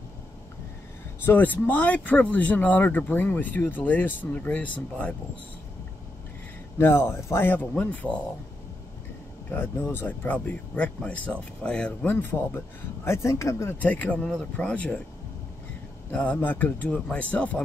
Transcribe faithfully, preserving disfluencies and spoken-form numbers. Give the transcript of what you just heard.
So it's my privilege and honor to bring with you the latest and the greatest in Bibles. Now, if I have a windfall, God knows I'd probably wreck myself if I had a windfall, but I think I'm gonna take on another project. Now, I'm not gonna do it myself. I'm